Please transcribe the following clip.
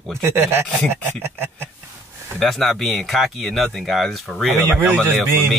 What you think. That's not being cocky or nothing, guys. It's for real. I mean, you're really just being